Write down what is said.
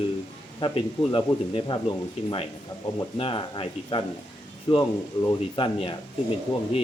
ถ้าเป็นพูดเราพูดถึงในภาพรวมของเชียงใหม่นะครับพอหมดหน้า high season เนี่ยช่วง low season เนี่ยซึ่งเป็นช่วงที่